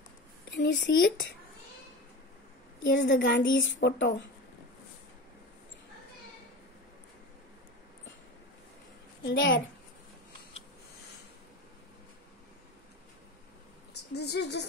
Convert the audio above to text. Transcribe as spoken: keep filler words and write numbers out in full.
Can you see it? Here's the Gandhi's photo. There. So this is just